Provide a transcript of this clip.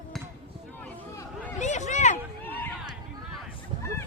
Ближе!